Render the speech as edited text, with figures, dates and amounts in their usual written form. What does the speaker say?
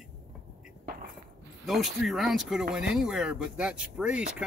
Those three rounds could have went anywhere, but that spray's